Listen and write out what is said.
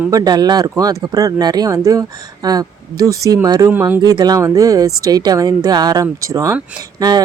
ரொம்ப டல்லாக இருக்கும். அதுக்கப்புறம் நிறைய வந்து தூசி, மரு, மங்கு இதெல்லாம் வந்து ஸ்ட்ரெயிட்டாக வந்து ஆரம்பிச்சிரும். நான்.